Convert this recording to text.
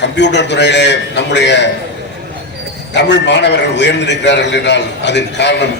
Computer துறையிலே நம்முடைய தமிழ் மாணவர்கள் உயர்ந்திருக்கிறார்கள் என்றால் அதன் காரணம்.